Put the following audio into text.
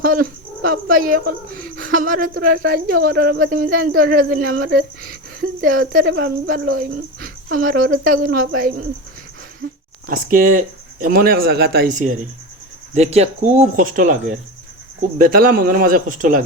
অকল, বাপ ভাই অকল, আমারে থুড়া সাহায্য করো রে বা, তুমি তাইন 10 জনে আমারে দেও, তে রে বা আমি ভালা অইমু, আমার হুরুতাগুন খাবাইমু। আজকে এমন এক জাগাত আইছি আরি, দেখিয়া খুব কষ্ট লাগে, খুব বেতালা মনর মাঝে কষ্ট লাগে।